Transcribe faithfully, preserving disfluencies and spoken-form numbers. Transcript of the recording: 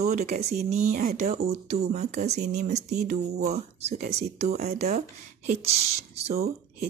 Dekat sini ada O dua, maka sini mesti dua. So kat situ ada H. So H.